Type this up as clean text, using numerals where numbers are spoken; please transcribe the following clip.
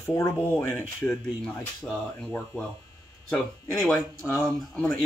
Affordable, and it should be nice and work well. So anyway, I'm going to